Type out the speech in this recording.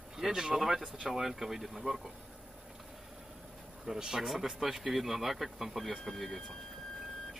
Едем, но давайте сначала Элька выйдет на горку. Хорошо. Так, с этой точки видно, да, как там подвеска двигается?